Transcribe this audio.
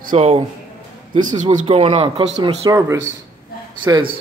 So this is what's going on. Customer service says